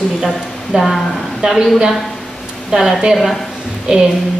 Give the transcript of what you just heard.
Possibilitat de viure de la terra.